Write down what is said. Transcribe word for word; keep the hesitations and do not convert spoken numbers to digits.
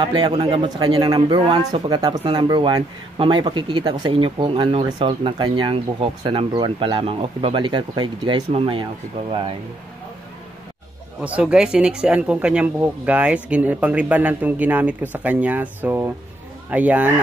Apply ako ng gamot sa kanya ng number one. So pagkatapos ng number one, mamaya pakikita ko sa inyo kung anong result ng kanyang buhok sa number one pa lamang. Okay, babalikan ko kay guys mamaya. Okay, bye-bye. Oh, so guys, iniksian ko ang kanyang buhok guys. Gin pangriban lang itong ginamit ko sa kanya. So, ayan.